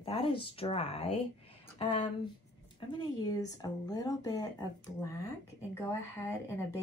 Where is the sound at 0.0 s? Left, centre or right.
Centre.